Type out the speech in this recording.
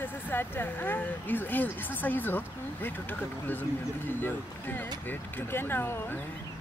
Sasa hata Hizo sasa hizo tunataka tukule za 200 leo tukienda kwa nyumba. Tukienda home.